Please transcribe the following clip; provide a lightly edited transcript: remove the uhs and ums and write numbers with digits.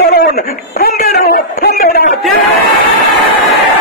আন্দোলন থামবে না, থামবে না।